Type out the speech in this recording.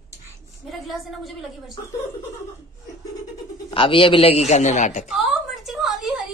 मेरा गिलास है ना, मुझे भी लगी मिर्ची। अब ये भी लगी करने नाटक। मिर्ची खा ली हरी।